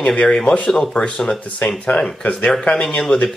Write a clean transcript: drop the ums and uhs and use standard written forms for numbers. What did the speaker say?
A very emotional person at the same time, because they're coming in with the